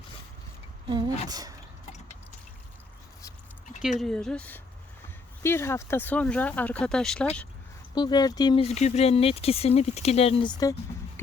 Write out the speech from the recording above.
Evet. Görüyoruz. Bir hafta sonra arkadaşlar bu verdiğimiz gübrenin etkisini bitkilerinizde.